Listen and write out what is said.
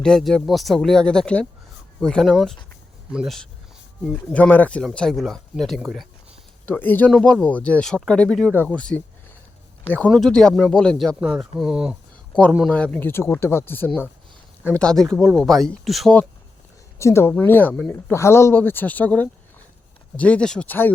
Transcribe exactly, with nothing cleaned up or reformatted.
যে বস্তাগুলি আগে দেখলেন ওইখানে আমার মানে জমা রাখছিলাম ছাইগুলা নেটিং করে। তো এই জন্য বলবো যে শর্টকাটে ভিডিওটা করছি। এখনও যদি আপনারা বলেন যে আপনার কর্ম নয়, আপনি কিছু করতে পারতেছেন না, আমি তাদেরকে বলবো ভাই একটু সৎ চিন্তা ভাবনা নিয়ে মানে একটু হালালভাবে চেষ্টা করেন। যেই দেশ ছাই।